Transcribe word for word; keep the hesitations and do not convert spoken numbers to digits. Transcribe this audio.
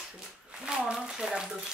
No, non c'è la brochure.